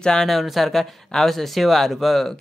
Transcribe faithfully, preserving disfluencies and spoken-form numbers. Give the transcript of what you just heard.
चाहना अनुसारका आवश्यक सेवाहरू।